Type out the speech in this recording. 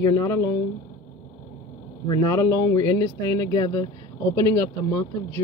You're not alone. We're not alone. We're in this thing together, opening up the month of June.